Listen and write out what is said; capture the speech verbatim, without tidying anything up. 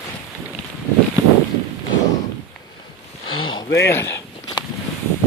Oh man.